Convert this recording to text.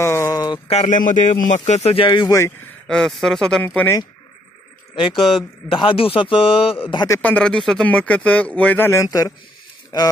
कारल्यामध्ये मकाचं ज्यावेळी वय सर्वसाधारणपणे एक 10 दिवसाचं, 10 ते 15 दिवसाचं मकाचं वय झाल्यानंतर.